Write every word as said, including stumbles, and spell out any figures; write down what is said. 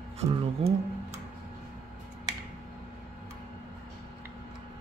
풀르고.